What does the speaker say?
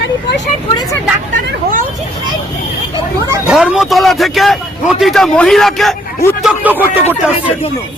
পয়সায় করেছে, ডাক্তারের হওয়া উচিত নেই। ধর্মতলা থেকে প্রতিটা মহিলাকে উত্ত্যক্ত করতে করতে আসছে।